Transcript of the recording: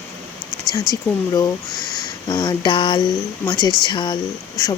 ছাঁচি কুমড়ো, ডাল, মাছের ঝাল সব।